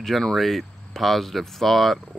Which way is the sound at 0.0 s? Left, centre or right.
Centre.